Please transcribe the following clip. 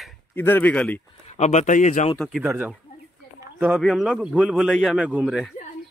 इधर भी गली। अब बताइए जाऊं तो किधर जाऊं। तो अभी हम लोग भूल भुलैया में घूम रहे।